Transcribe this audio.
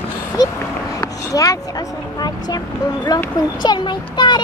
Și azi o să facem un vlog cu cel mai tare.